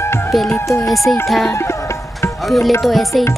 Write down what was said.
पहले तो ऐसे ही था, पहले तो ऐसे ही।